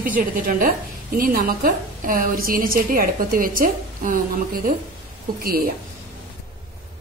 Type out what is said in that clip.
യോജിപ്പിച്ചെടുത്തിട്ടുണ്ട്. ഇനി നമുക്ക് ഒരു ചീനച്ചട്ടി അടുപ്പത്ത് വെച്ച് നമുക്കിത് കുക്ക് ചെയ്യാം.